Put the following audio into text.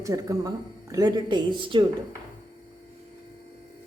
ചേർക്കുമ്പോൾ നല്ലൊരു ടേസ്റ്റ് കിട്ടും.